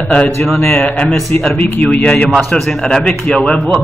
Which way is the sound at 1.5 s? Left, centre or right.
Left.